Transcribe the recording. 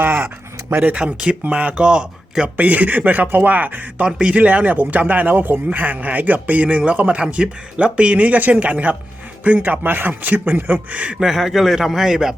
ไม่ได้ทำคลิปมาก็เกือบปี นะครับ เพราะว่าตอนปีที่แล้วเนี่ยผมจำได้นะว่าผมห่างหายเกือบปีหนึ่งแล้วก็มาทำคลิป แล้วปีนี้ก็เช่นกันครับ เพิ่งกลับมาทำคลิปเหมือนเดิมนะฮะก็เลยทำให้แบบ